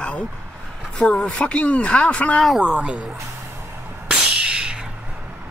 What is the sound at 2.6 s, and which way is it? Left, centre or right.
Speech, centre.